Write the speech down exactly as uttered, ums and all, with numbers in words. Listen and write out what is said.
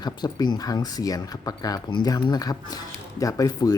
ครับสปริงพังเสียนะครับปากกาผมย้ำนะครับ อย่าไปฝืน